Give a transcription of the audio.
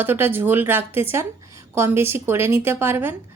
কতটা ঝোল রাখতে চান কম বেশি করে নিতে পারবেন।